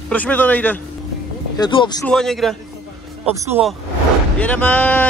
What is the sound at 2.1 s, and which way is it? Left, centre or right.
Speech, centre.